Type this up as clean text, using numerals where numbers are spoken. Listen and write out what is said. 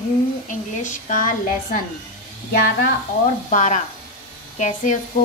हूँ इंग्लिश का लेसन 11 और 12 कैसे उसको।